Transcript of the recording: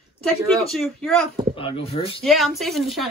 Detective Pikachu, you're up. I'll go first. Yeah, I'm saving the shiny.